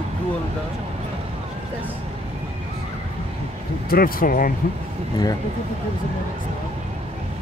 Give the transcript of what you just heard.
Het drupt gewoon. Ja.